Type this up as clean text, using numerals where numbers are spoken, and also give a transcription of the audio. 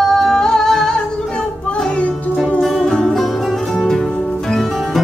No meu peito.